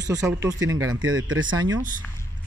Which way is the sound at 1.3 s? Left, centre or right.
Right.